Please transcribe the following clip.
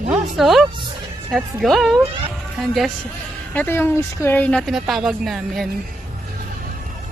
No, so, let's go! And guess, ito yung square na tinatawag namin.